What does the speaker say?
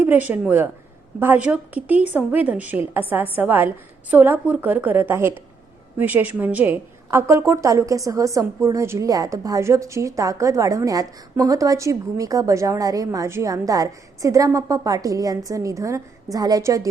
सेलिब्रेशनमुळं भाजप किती संवेदनशील असा सवाल सोलापूरकर करत आहेत. विशेष म्हणजे अक्कलकोट तालुक्यासह संपूर्ण जिल्ह्यात भाजपची ताकद वाढवण्यात महत्त्वाची भूमिका बजावणारे माजी आमदार सिद्धरामप्पा पाटील यांचं निधन झाल्याच्या.